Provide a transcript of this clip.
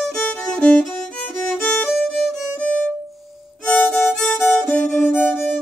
(no speech)